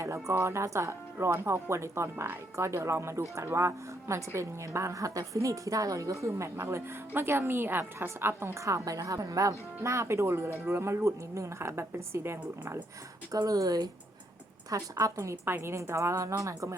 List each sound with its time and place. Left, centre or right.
0.0 s a woman's voice: right
13.3 s speech: right
14.7 s a woman's voice: right